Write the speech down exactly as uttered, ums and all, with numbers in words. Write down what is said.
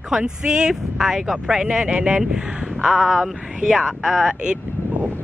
Conceived, I got pregnant, and then um yeah, uh, it.